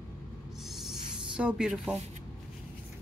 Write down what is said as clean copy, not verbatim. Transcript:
So beautiful.